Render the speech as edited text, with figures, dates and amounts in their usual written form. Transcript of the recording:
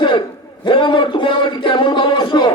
হে ওমর, তুমি আমাকে কেমন ভালোবাসো?